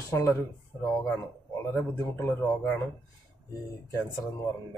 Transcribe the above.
പ്രശ്നമുള്ളൊരു രോഗമാണ്, വളരെ ബുദ്ധിമുട്ടുള്ള രോഗമാണ് ഈ ക്യാൻസർ എന്ന് പറഞ്ഞിട്ടുണ്ടെങ്കിൽ.